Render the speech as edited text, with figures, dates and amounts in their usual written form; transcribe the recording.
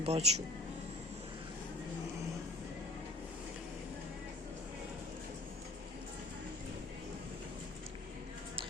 Бачу.